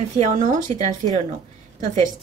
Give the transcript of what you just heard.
O no, si transfiere o no. Entonces,